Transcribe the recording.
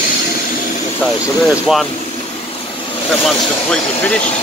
Okay, so there's one. That one's completely finished.